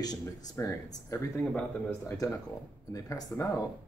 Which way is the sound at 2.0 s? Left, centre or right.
Left.